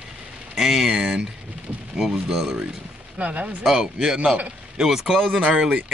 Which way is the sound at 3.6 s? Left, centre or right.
Centre.